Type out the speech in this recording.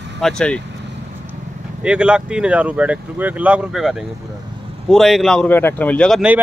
अच्छा जी। 1,03,000 रुपये ट्रैक्टर को, 1 लाख रुपए का देंगे पूरा। पूरा 1 लाख रुपए का ट्रैक्टर मिल जाएगा। नहीं।